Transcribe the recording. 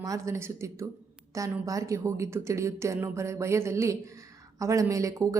ಮಾರ್ದನಿಸುತ್ತಿತ್ತು. ತಾನು ಬಾರ್ಗೆ ಹೋಗಿದ್ದು ತಿಳಿಯುತ್ತೆ ಅನ್ನೋ ಭಯದಲ್ಲಿ ಅವಳ ಮೇಲೆ.